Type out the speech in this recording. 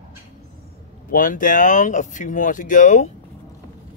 One down, a few more to go.